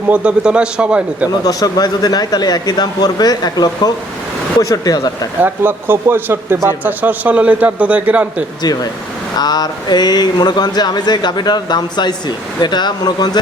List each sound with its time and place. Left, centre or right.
0.1 s a man's voice: centre
1.5 s speech: left
5.4 s a man's voice: right
8.6 s speech: left